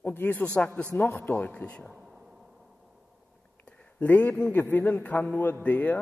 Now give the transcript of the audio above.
Und Jesus sagt es noch deutlicher. Leben gewinnen kann nur der,